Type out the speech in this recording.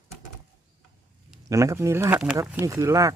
เห็นไหมครับนี่รากนะครับ นี่คือราก